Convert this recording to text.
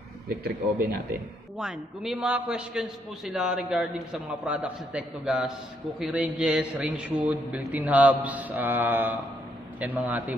Electric oven natin. One. Kung may mga questions po sila regarding sa mga products ni Tecnogas, cooking ranges, range hood, built-in hubs, yan mga table.